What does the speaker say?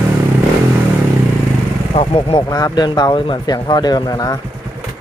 ออกหมกๆนะครับ เดินเบาเหมือนเสียงท่อเดิมเลยนะ